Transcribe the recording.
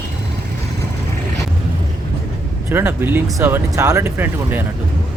చూడండి ఆ బిల్డింగ్స్ అవన్నీ చాలా డిఫరెంట్గా ఉంటాయి అన్నట్టు.